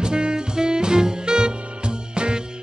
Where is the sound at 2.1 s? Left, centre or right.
Right.